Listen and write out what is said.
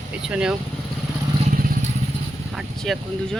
পেছনেও হাঁটছি এখন দুজন।